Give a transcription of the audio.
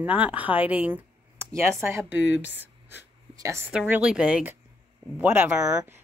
Not hiding. Yes, I have boobs. Yes, they're really big. Whatever.